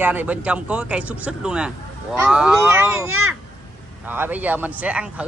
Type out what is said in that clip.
Này bên trong có cây xúc xích luôn nè. Wow. Rồi bây giờ mình sẽ ăn thử.